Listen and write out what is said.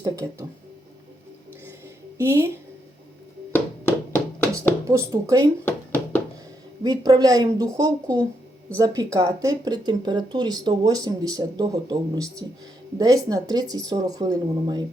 Таке то. І ось так постукаємо. Відправляємо в духовку запікати при температурі 180 до готовності. Десь на 30-40 хвилин воно має.